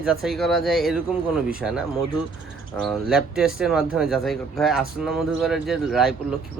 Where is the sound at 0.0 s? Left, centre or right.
Centre.